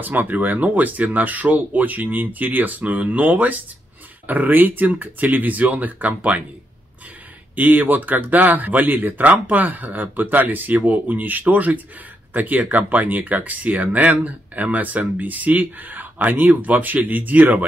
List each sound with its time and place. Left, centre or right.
0.0 s speech: right
7.5 s speech: right